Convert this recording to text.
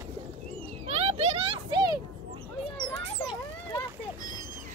براسي. راسي راسي.